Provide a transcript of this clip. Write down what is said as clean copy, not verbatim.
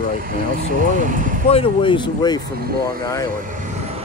Right now, so I am quite a ways away from Long Island.